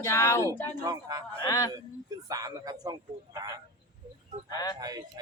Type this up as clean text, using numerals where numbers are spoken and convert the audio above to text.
ยาว ช่องค่ะ ขึ้นศาลนะครับ ช่องภูผา ชัย